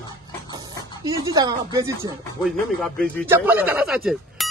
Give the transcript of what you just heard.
I y'i jija ka bezi tiɲɛ. Oui, ne m'i ka bezi tiɲɛ. Cɛ, kuma ne ta la sa cɛ.